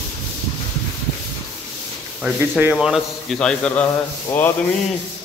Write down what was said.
भाई पीछे ये मानस घिसाई कर रहा है। ओ आदमी।